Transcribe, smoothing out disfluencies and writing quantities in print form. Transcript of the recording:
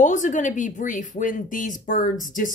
Woes are going to be brief when these birds